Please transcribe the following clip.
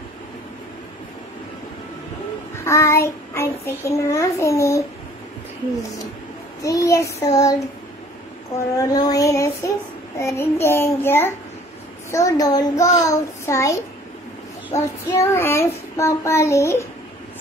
Hi, I'm Sakina Hasini, 3 years old. Coronavirus is very dangerous, so don't go outside. Wash your hands properly.